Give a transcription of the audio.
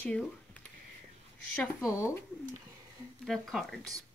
To shuffle the cards.